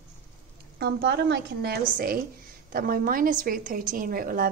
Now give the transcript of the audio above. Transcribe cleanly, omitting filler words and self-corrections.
On bottom I can now see that my minus root 13 root 11